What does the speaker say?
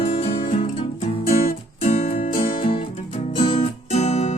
(no speech)